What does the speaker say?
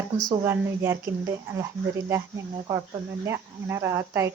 എല്ലാവർക്കും സുഖമാണെന്ന് വിചാരിക്കുന്നുണ്ട്. അൽഹംദുലില്ലാഹ്, ഞങ്ങൾ കുഴപ്പമൊന്നുമില്ല, അങ്ങനെ റാഹത്തായിട്ട്.